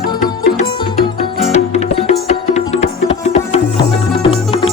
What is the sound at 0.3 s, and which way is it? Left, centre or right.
Music, centre.